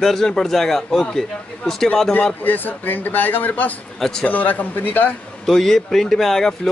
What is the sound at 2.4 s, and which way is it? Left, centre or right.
A man's voice, left.